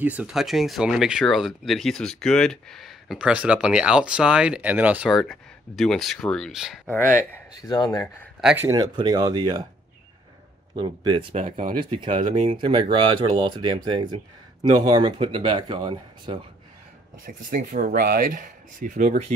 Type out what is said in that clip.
Adhesive touching, so I'm gonna make sure all the adhesive is good and press it up on the outside, and then I'll start doing screws. All right, she's on there. I actually ended up putting all the little bits back on just because, I mean, they're in my garage, I already lost the damn things, and no harm in putting it back on. So I'll take this thing for a ride, see if it overheats.